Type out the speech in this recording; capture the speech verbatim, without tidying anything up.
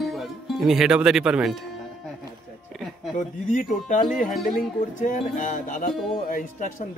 ইনি head of the department. আচ্ছা আচ্ছা, তো দিদি টোটালি হ্যান্ডেলিং করছেন, দাদা তো ইনস্ট্রাকশন।